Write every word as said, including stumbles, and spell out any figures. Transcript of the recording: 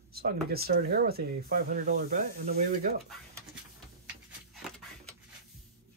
So I'm gonna get started here with a five hundred dollar bet, and away we go.